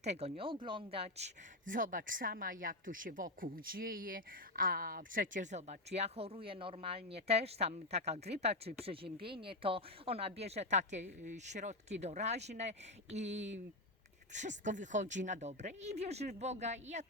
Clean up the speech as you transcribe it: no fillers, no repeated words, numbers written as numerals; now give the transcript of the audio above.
Tego nie oglądać. Zobacz sama, jak tu się wokół dzieje, a przecież zobacz, ja choruję normalnie też, tam taka grypa czy przeziębienie, to ona bierze takie środki doraźne i wszystko wychodzi na dobre. I wierzy w Boga, i ja.